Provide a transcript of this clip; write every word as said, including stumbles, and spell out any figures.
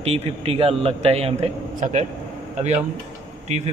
T fifty का लगता है यहाँ पे सॉकेट। अभी हम टी।